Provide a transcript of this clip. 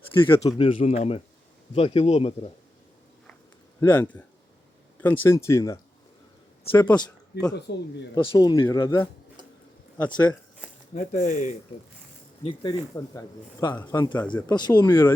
Скільки тут між нами? 2 кілометри. Гляньте. Константина. Це И посол мира. Посол мира, да? А це Это этот, нектарин фантазия. Фантазія. Посол мира.